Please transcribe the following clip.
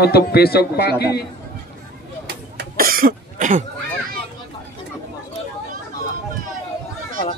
Untuk besok pagi.